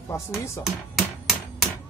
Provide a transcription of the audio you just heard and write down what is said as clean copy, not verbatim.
Faço isso, ó.